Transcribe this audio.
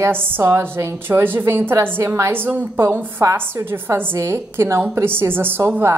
Olha só, gente, hoje venho trazer mais um pão fácil de fazer, que não precisa sovar.